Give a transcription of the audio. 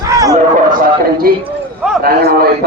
అందరూ కూడా సహకరించి ప్రాంగణంలో.